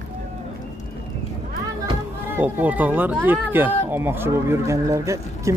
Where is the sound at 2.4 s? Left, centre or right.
Centre.